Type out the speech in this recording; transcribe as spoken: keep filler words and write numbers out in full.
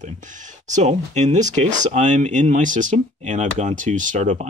So in this case, I'm in my system and I've gone to Startup.